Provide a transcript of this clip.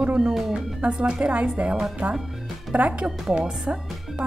Nas laterais dela, tá? Pra que eu possa